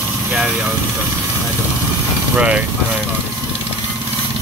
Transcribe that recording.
Gary or because I don't know. Right. About it.